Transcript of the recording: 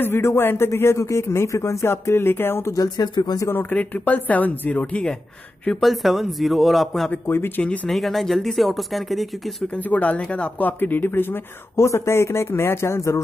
इस वीडियो को एंड तक देखिएगा क्योंकि एक नई फ्रीक्वेंसी आपके लिए लेके आया हूं, तो जल्द से जल्द फ्रीक्वेंसी को नोट करिए 7770, ठीक है, 7770। और आपको यहाँ पे कोई भी चेंजेस नहीं करना है, जल्दी से ऑटो स्कैन करिए क्योंकि इस फ्रीक्वेंसी को डालने के बाद आपको आपके डीडी फ्रिज में हो सकता है एक ना एक नया चैनल जरूर।